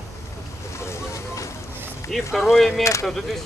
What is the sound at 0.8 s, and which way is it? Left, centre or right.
Boat, left.